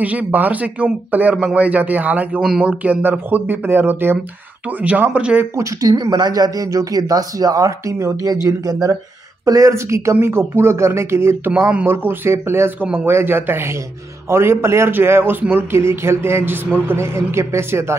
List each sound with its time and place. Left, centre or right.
0.0 s speech: right
3.0 s speech: right
4.8 s speech: right
5.6 s speech: right
9.5 s speech: right
10.2 s a man's voice: right